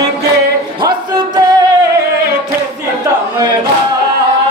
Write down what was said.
के हंसते थे सितमगार।